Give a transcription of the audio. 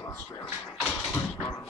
Australia.